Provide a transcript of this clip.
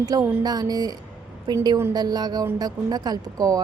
ఇంట్లో ఉండ అనే పిండి ఉండల్లాగా ఉండకుండా కలుపుకోవాలి.